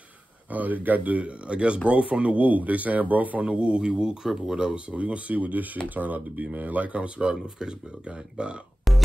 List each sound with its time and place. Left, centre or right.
0.5 s speech: right
1.5 s a man's voice: right
3.4 s a man's voice: right
4.2 s speech: centre
4.9 s speech: right
7.2 s speech: right
8.4 s a man's voice: right